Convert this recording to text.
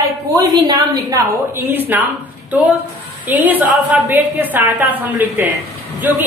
कोई भी नाम लिखना हो इंग्लिश नाम, तो इंग्लिश अल्फाबेट के सहायता से हम लिखते हैं, जो कि।